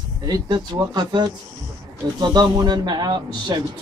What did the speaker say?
عدة وقفات تضامنا مع الشعب.